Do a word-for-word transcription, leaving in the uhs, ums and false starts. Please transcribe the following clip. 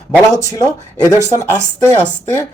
বলা হচ্ছিল এদারসন আস্তে আস্তে।